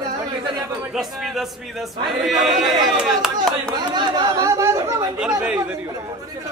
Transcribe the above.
10वीं 10वीं 10वीं। अरे भाई इधर ही हो।